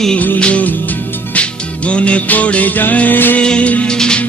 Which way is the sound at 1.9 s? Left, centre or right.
Left.